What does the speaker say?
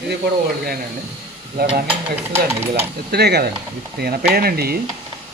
ఇది కూడా ఓల్డ్దేనండి. ఇలా రన్నింగ్ వస్తుందండి. ఇది ఇలా ఇత్తడే కదండి, ఇది ఇనపేనండి.